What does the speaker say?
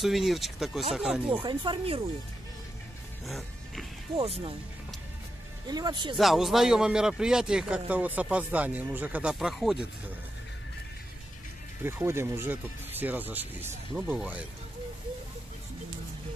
Сувенирчик такой сохранил. Одно плохо, информирует. Поздно. Или вообще Да, узнаем о мероприятиях как-то вот с опозданием, уже когда проходит. Приходим, уже тут все разошлись. Ну, бывает.